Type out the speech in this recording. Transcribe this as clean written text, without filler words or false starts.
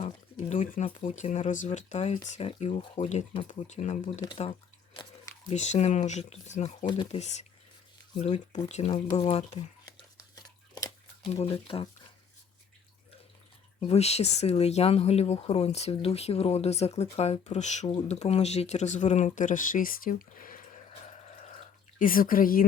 Ідуть на Путіна, розвертаються і уходять на Путіна. Буде так. Більше не можуть тут знаходитись. Йдуть Путіна вбивати. Буде так. Вищі сили, янголів-охоронців, духів роду, закликаю, прошу, допоможіть розвернути рашистів із України.